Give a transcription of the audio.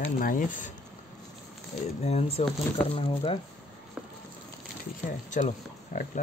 Knife ध्यान से open करना होगा, ठीक है। चलो।